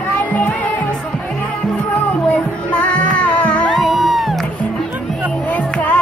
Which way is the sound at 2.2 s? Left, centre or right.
Left.